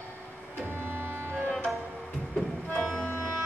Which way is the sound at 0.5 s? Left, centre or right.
Right.